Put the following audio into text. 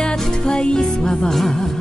Твои слова.